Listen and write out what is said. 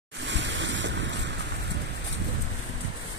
(no speech)